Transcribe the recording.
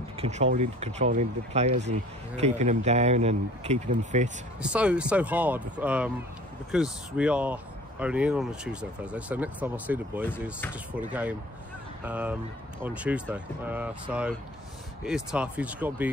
Controlling the players and keeping them down and keeping them fit. It's so hard because we are only in on a Tuesday and Thursday. So next time I see the boys is just for the game on Tuesday. So it is tough. You just got to be.